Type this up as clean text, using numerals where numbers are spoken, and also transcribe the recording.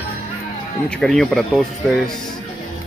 Con mucho cariño para todos ustedes.